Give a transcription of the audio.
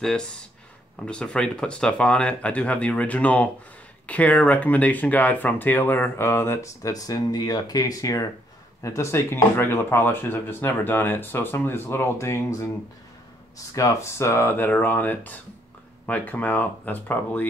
This, I'm just afraid to put stuff on it. I do have the original care recommendation guide from Taylor that's in the case here. And it does say you can use regular polishes. I've just never done it. So some of these little dings and scuffs that are on it might come out. That's probably